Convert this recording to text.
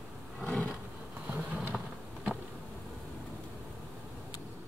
(no speech)